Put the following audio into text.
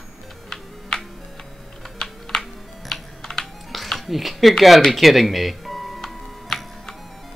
You gotta be kidding me.